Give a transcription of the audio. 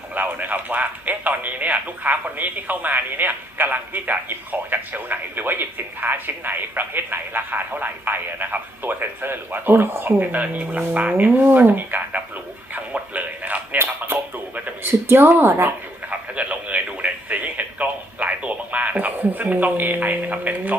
ของเรานะครับว่า เอ๊ะ ตอนนี้เนี่ยลูกค้าคนนี้ที่เข้ามานี้เนี่ยกำลังที่จะหยิบของจาก shelf ไหน หรือว่าหยิบสินค้าชิ้นไหนประเภทไหนราคาเท่าไหร่ไปนะครับ ตัวเซ็นเซอร์หรือว่าตัวระบบคอมพิวเตอร์ที่อยู่หลังบ้านเนี่ยก็จะมีการรับรู้ทั้งหมดเลยนะครับ เนี่ยครับมาก้มดูก็จะมี สุดยอดอะ กล้องอยู่นะครับ ถ้าเกิดเราเงยดูเนี่ยจะยิ่งเห็นกล้องหลายตัวมากๆนะครับ โอ้โห ซึ่งเป็นกล้อง AI นะครับ เป็นกล้อง